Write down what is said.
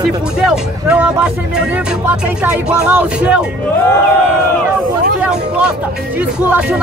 Se fudeu, eu abaixei meu nível pra tentar igualar o seu. Você é um bosta, te esculacho.